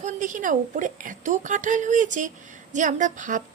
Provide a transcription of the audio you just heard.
এখন দেখি না উপরে এত কাঁঠাল হয়েছে যে আমরা।